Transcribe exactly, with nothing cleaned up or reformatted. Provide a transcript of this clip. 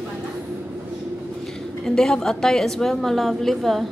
And they have atay as well, my love, liver.